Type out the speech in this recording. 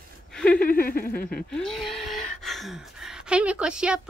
할미꽃 씨앗.